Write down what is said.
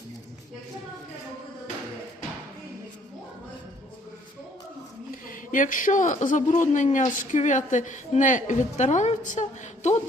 Якщо нам треба видалити активний хлор, ми використовуємо Якщо забруднення з кювети не відтираються, то